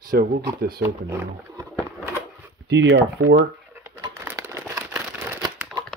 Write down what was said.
So we'll get this open now. DDR4.